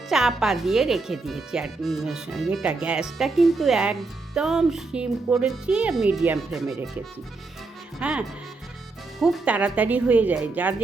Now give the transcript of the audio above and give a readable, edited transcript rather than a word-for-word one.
চাপা দিয়ে রেখে দিয়েছি। আর এটা গ্যাসটা কিন্তু একদম সিম করেছি, মিডিয়াম ফ্লেমে রেখেছি। হ্যাঁ, খুব তাড়াতাড়ি হয়ে যায়। যাদের।